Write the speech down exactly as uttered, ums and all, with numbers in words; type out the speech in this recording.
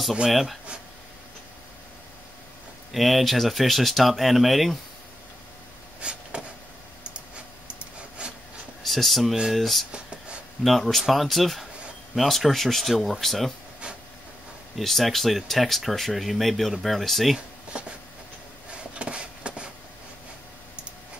The web. Edge has officially stopped animating. System is not responsive. Mouse cursor still works though. It's actually the text cursor, as you may be able to barely see.